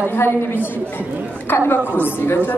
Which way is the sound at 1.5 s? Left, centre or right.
Left.